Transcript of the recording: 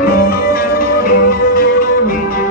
(no speech)